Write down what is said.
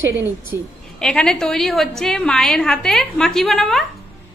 সেরে নিচ্ছি। এখানে তৈরি হচ্ছে মায়ের হাতে, মা কি বানাবা?